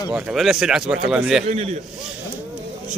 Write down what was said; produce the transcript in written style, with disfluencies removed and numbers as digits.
تبارك الله، لا سلعه تبارك الله مليح.